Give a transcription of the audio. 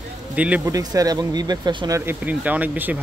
দিল্লি বুটিক্সের এবং বিবেক ফ্যাশনের এই প্রিন্টটা অনেক বেশি।